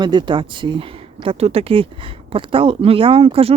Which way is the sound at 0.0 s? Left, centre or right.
Centre.